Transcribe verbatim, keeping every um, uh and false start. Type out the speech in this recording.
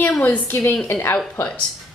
Was giving an output.